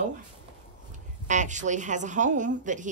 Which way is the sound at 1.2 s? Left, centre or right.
Right.